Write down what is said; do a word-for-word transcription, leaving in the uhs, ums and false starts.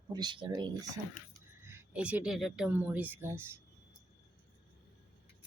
পরিষ্কার হয়ে গেছে। এই সাইডে একটা মরিচ গাছ।